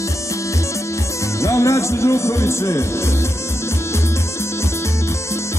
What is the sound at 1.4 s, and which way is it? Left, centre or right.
Music, left.